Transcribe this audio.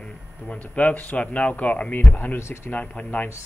the ones above. So I've now got a mean of 169.96.